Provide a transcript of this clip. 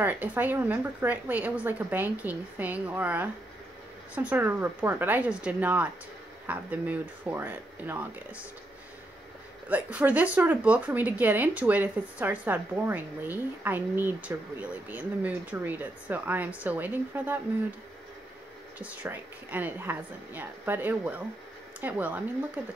If I remember correctly, it was like a banking thing or some sort of report, but I just did not have the mood for it in August. Like, for this sort of book, for me to get into it, if it starts that boringly, I need to really be in the mood to read it. So I am still waiting for that mood to strike, and it hasn't yet, but it will. It will. I mean, look at the